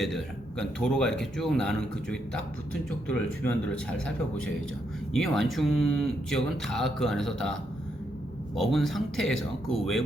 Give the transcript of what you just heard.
그러니까 도로가 이렇게 쭉 나는 그쪽에 딱 붙은 쪽들을 주변들을 잘 살펴보셔야죠. 이미 완충 지역은 다 그 안에서 다 먹은 상태에서 그 외부.